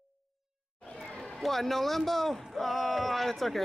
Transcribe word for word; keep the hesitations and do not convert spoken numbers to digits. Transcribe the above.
What, no limbo? Uh, it's okay.